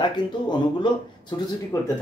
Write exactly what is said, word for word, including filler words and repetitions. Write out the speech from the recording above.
কিন্তু অণুগুলো ছুটোছুটি করতে।